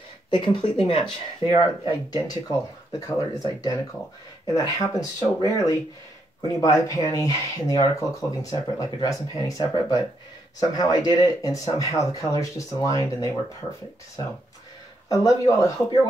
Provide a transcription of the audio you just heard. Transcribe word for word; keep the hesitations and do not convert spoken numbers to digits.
They completely match. They are identical. The color is identical. And that happens so rarely when you buy a panty and the article of clothing separate, like a dress and panty separate, but somehow I did it, and somehow the colors just aligned and they were perfect. So I love you all. I hope you're